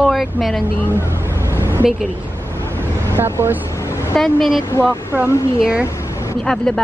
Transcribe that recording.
Pork, meron ding bakery. Tapos, 10-minute walk from here, Avlabari.